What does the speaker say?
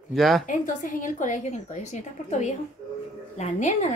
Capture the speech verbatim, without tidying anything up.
Ya. Entonces en el colegio, en el colegio Señoritas Portoviejo, la nena,